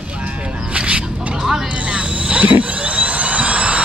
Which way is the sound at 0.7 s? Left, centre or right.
Right.